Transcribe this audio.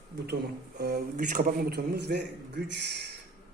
Butonu, güç kapatma butonumuz ve güç.